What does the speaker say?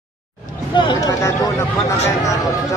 Nagkadado na pa na.